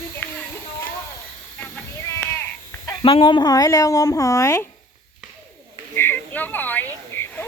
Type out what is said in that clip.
มางมหอยเร็วงมหอย งมหอย